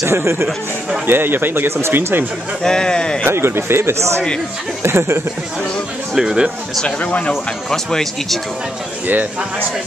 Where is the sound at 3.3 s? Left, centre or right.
Right.